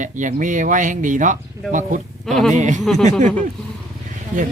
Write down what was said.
อยากมีไว้แห่งดีเนาะ โดย มาขุดตอนนี้ อยาก